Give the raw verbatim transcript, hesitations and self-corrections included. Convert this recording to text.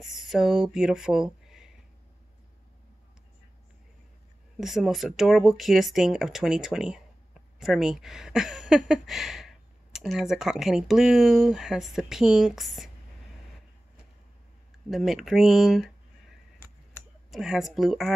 So beautiful. This is the most adorable, cutest thing of twenty twenty for me. It has a cotton candy blue, has the pinks, the mint green, it has blue eyes.